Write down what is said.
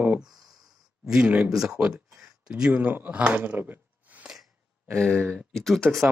Вільно якби заходить. Тоді воно гарно робить. І тут так само.